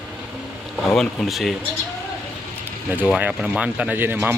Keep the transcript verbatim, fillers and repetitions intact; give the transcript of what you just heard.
હવન કુંડ છે. ને જો અહીંયા આપણે માનતાના જેને મામ.